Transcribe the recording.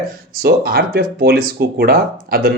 So RPF ಪೊಲೀಸ್ಗೂ ಕೂಡ ಅದನ್ನು.